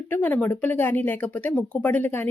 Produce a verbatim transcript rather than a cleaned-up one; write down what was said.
మన ముడుపులు కానీ లేకపోతే మొక్కుబడులు కానీ.